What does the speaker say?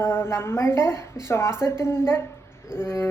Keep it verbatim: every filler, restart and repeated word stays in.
നമ്മളുടെ ശ്വാസത്തിൻ്റെ.